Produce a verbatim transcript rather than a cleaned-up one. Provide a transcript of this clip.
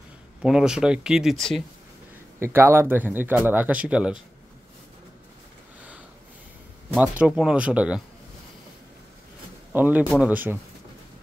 পনেরোশো টাকা কী দিচ্ছি। এই কালার দেখেন, এই কালার আকাশি কালার, মাত্র পনেরোশো টাকা, অনলি পনেরোশো।